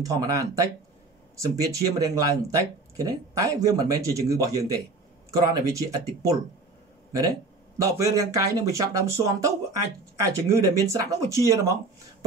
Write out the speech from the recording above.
ធម្មតាបន្តិច សម្ពាធឈាមរៀងឡើងបន្តិច ឃើញទេ? តែវាមិនមែនជាជំងឺរបស់យើងទេ គ្រាន់តែវាជាឥទ្ធិពល ឃើញទេ? ដល់ពេលរាងកាយនឹងវាចាប់ដើមស៊ាំទៅ អាចជំងឺដែលមានស្រាប់នោះវាជាហ្មង។